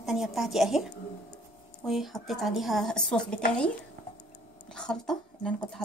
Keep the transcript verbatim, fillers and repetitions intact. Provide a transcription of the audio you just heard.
التانية بتاعتي اهي، وحطيت عليها الصوص بتاعي، الخلطة اللي أنا كنت.